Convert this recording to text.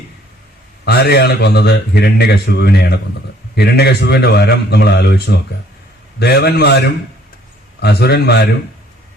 ആരെയാണ് കൊന്നത്? ഹിരണ്യകശിപുവിനെയാണ് കൊന്നത്. ഹിരണ്യകശിപുവിന്റെ വരം നമ്മൾ ആലോചിച്ച് നോക്കുക. ദേവന്മാരും അസുരന്മാരും